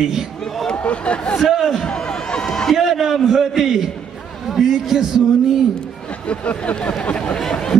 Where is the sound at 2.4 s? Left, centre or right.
Centre.